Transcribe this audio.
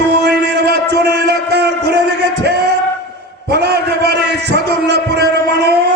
ওই নির্বাচনী এলাকা ঘুরে দেখেছে পলাশবাড়ি সাদুল্লাপুরের মানুষ।